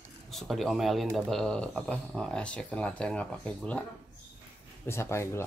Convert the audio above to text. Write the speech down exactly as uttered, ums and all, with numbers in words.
Suka diomelin double apa, eh, ice shaken latte nggak pakai gula, bisa pakai gula.